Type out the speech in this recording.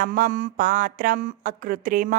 समं पात्रम् अकृत्रिमं।